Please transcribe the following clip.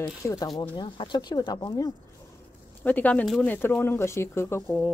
키우다 보면, 화초 키우다 보면 어디 가면 눈에 들어오는 것이 그거고.